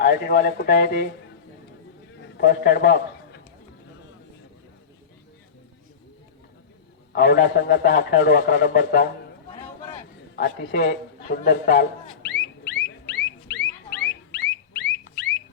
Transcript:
आयटीन वाले कुठे आहे ते? First aid box. Aundha संघाचा हा खेळाडू 11 नंबरचा, अतिशय सुंदर चाल.